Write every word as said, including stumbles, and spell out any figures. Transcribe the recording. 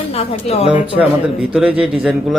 না থাকলে অর্ডার এগুলো হচ্ছে আমাদের ভিতরে যে ডিজাইনগুলো।